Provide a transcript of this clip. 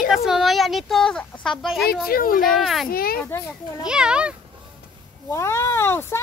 Tapos mamaya nito, sabay ano ang ulan. Yeah. Wow!